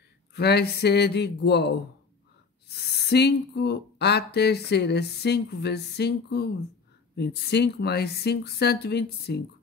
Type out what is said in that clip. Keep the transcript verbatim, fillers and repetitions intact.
Vai ser igual cinco à terceira, cinco vezes cinco, vinte e cinco, mais cinco, cento e vinte e cinco.